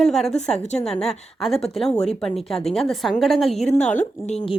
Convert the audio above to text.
வர்றது சகஜம் தானே, அதை பற்றிலாம் ஒரி பண்ணிக்காதீங்க. அந்த சங்கடங்கள் இருந்தாலும் நீங்கி.